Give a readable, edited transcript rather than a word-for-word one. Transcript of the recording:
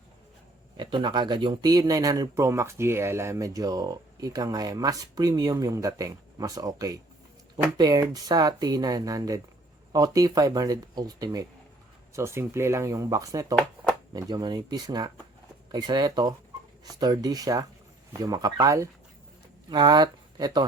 Ito na kagad yung T900 Pro Max GL ay medyo ika nga mas premium yung dating, mas okay compared sa T900 o T500 Ultimate. So simple lang yung box nito, medyo manipis nga kaysa ito, sturdy siya, medyo makapal. At ito,